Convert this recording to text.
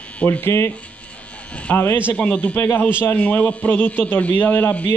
Porque a veces cuando tú pegas a usar nuevos productos te olvidas de las viejas.